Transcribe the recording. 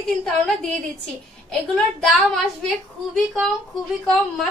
কিন্তু আমরা দিয়ে দিচ্ছি। এগুলোর দাম আসবে খুবই কম, খুবই কম।